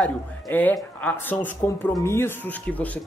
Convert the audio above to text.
São os compromissos que você